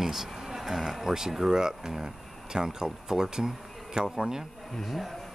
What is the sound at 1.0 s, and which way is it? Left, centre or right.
Speech, centre.